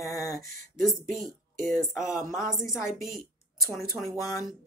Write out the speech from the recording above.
And this beat is Mozzy type beat, 2021.